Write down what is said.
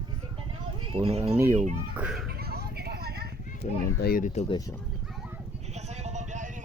Puno ng niyog. So, naman tayo dito, guys. Oh.